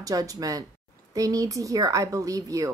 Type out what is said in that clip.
judgment. They need to hear, I believe you.